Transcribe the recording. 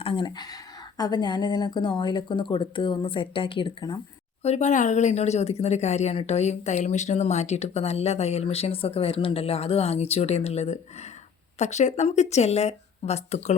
അങ്ങനെ. അപ്പോൾ ഞാനിതിനൊക്കെ ഒന്ന് ഓയിലൊക്കെ ഒന്ന് കൊടുത്ത് ഒന്ന് സെറ്റാക്കി എടുക്കണം. ഒരുപാട് ആളുകൾ എന്നോട് ചോദിക്കുന്നൊരു കാര്യമാണ് കേട്ടോ, ഈ തയ്യൽ മെഷീനൊന്ന് മാറ്റിയിട്ട് ഇപ്പോൾ നല്ല തയ്യൽ മെഷീൻസൊക്കെ വരുന്നുണ്ടല്ലോ, അത് വാങ്ങിച്ചൂടെ എന്നുള്ളത്. പക്ഷേ നമുക്ക് ചില വസ്തുക്കൾ.